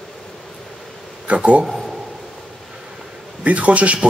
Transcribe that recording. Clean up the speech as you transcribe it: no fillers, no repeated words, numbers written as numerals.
Kako? Bit hočeš.